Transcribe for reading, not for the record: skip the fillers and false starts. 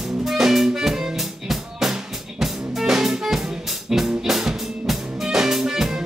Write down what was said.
(no speech)